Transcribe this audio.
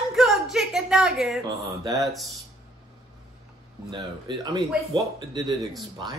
Uncooked chicken nuggets. That's no. I mean, what did it expire?